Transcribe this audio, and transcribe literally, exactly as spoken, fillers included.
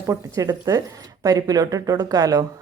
പൊട്ടിച്ചെടുത്ത് പരിപ്പിലോട്ട് ഇട്ട് കൊടുക്കാമല്ലോ.